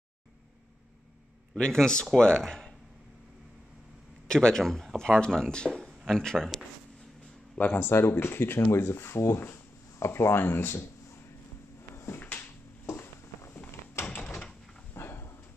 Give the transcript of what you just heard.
Lincoln Square, 2-bedroom apartment, entry. Left hand side will be the kitchen with full appliance.